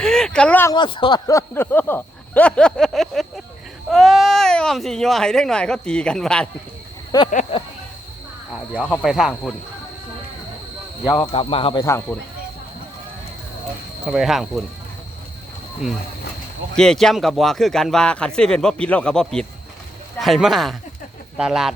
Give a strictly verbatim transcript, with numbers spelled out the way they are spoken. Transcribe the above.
กันล่างว่าสอดดู เอ้ยอ้อมสิยัวให้เด็กหน่อยเขาตีกันบ้าน อ่าเดี๋ยวเขาไปทางพุ่น เดี๋ยวเขากลับมาเขาไปทางพุ่น เขาไปทางพุ่น อืม เจ๊แจมกับบอกคือกันว่าคันเซเว่นบ่ปิดเราก็บ่ปิด ให้มา ตลาด